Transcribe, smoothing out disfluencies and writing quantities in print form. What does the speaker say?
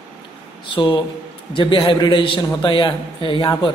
सो जब भी हाइब्रिडाइजेशन होता है यहाँ पर।